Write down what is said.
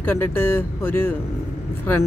കണ്ടിട്ട് ഒരു ഫ്രണ്ട്.